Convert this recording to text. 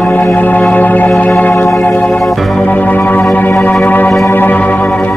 (no speech)